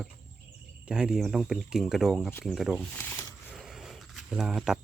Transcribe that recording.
จะให้ดีมันต้องเป็นกิ่งกระโดงครับกิ่งกระโดง เวลาตัด